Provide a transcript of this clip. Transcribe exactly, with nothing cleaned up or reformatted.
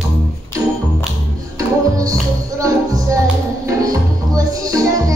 Une souffrance, pourquoi si.